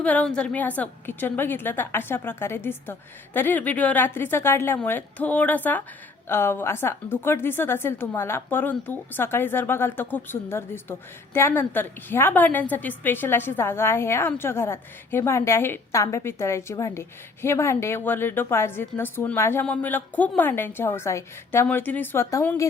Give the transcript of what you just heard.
उभं राहून जर मी असं किचन बघितलं तर अशा प्रकारे दिसतं. तरी व्हिडिओ रात्रीचा काढल्यामुळे थोडासा असा धुकट दिसत असेल तुम्हाला, परंतु सकाळी जर बघाल तर खूप सुंदर दिसतो. त्यानंतर ह्या भांड्यांसाठी स्पेशल अशी जागा आहे आमच्या घरात. हे भांडे आहे तांब्या पितळ्याची भांडे. हे भांडे वडिलोपार्जित नसून माझ्या मम्मीला खूप भांड्यांची हौस आहे, त्यामुळे तिने स्वतःहून घेतले.